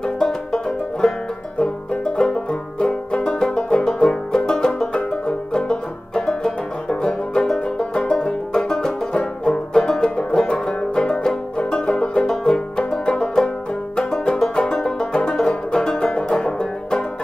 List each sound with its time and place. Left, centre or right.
0.0 s banjo: centre
3.1 s music: centre
13.9 s banjo: centre